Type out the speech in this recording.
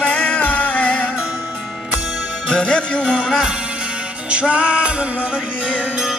But if you wanna try to love again.